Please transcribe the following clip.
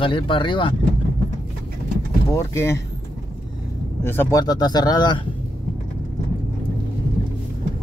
Salir para arriba porque esa puerta está cerrada.